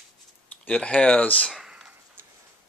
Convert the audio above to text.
It has